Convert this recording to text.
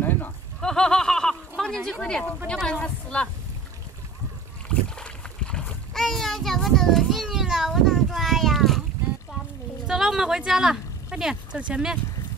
好好好好好，放进去快点，要不然它死了。哎呀，小个头进去了，我怎么抓呀？走了，我们回家了，快点走前面。